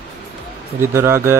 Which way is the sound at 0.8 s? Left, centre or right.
Centre.